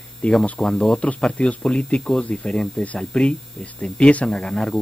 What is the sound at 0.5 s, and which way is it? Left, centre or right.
Speech, centre.